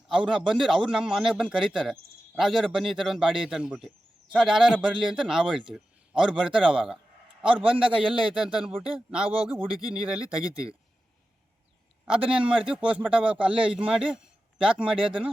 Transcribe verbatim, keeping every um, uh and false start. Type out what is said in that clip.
ಅವ್ರನ್ನ ಬಂದು ಅವ್ರು ನಮ್ಮ ಮನೆಗೆ ಬಂದು ಕರೀತಾರೆ, ರಾಜವ್ರು ಬನ್ನಿ, ಈ ಥರ ಒಂದು ಬಾಡಿ ಐತೆ ಅಂದ್ಬಿಟ್ಟು. ಸರ್, ಯಾರ್ಯಾರು ಬರಲಿ ಅಂತ ನಾವು ಹೇಳ್ತೀವಿ. ಅವ್ರು ಬರ್ತಾರೆ. ಅವಾಗ ಅವ್ರು ಬಂದಾಗ ಎಲ್ಲೈತೆ ಅಂತ ಅಂದ್ಬಿಟ್ಟು ನಾವು ಹೋಗಿ ಹುಡುಕಿ ನೀರಲ್ಲಿ ತೆಗಿತೀವಿ. ಅದನ್ನೇನು ಮಾಡ್ತೀವಿ, ಪೋಸ್ಟ್ ಮಾರ್ಟಮ್ ಅಲ್ಲೇ ಇದು ಮಾಡಿ ಪ್ಯಾಕ್ ಮಾಡಿ ಅದನ್ನು.